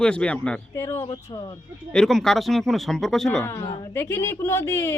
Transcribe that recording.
বয়স ভাই আপনার? 13 বছর। এরকম কারোর সঙ্গে কোনো সম্পর্ক ছিল? না, দেখিনি কোনোদিন।